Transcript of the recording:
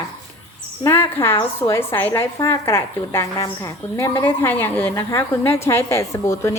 หน้าขาวสวยใสไร้ฝ้ากระจุดด่างดำค่ะ คุณแม่ไม่ได้ทาอย่างอื่นนะคะ คุณแม่ใช้แต่สบู่ตัวนี้